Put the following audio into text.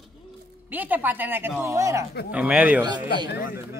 ¿Viste, Paterna, que tuyo era? En medio. ¿Viste?